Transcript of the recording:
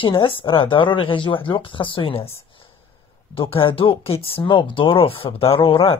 ينعس، راه ضروري غيجي واحد الوقت خاصو ينعس. Donc هادو كيتسماو بظروف، بضرورات.